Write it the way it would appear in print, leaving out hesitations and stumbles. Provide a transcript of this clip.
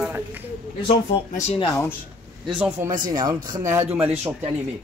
Les enfants ما نسيناهمش، les enfants ما نسيناهمش. دخلنا هادوما les chopes تاع les.